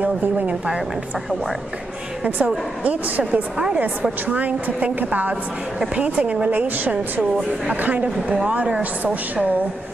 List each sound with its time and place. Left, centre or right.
0.0 s a woman's voice: right
2.2 s speech: right
3.5 s a woman's voice: centre
4.3 s a woman's voice: right
9.0 s a woman's voice: right